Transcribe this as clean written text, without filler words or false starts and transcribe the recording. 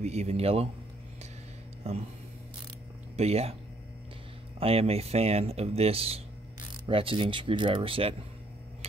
Even yellow. But yeah, I am a fan of this ratcheting screwdriver set.